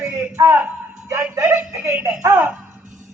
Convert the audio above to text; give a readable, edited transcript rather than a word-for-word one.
ಯಾನ್ ಡೈರೆಕ್ಟ್ ಕೇಂಡೆ.